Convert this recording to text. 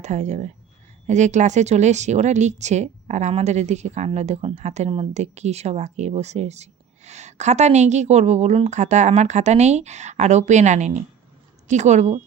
হয়ে যাবে। এই যে ক্লাসে চলে এসেছি, ওরা লিখছে, আর আমাদের এদিকে কাণ্ড দেখুন, হাতের মধ্যে কী সব আঁকিয়ে বসে এসেছি। খাতা নেই, কী করবো বলুন? খাতা, আমার খাতা নেই, আর ও পেন আনেনি, কী করব?